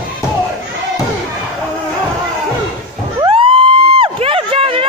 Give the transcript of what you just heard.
Woo! Get him, Juggernaut!